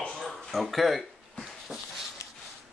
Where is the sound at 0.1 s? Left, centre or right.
Centre.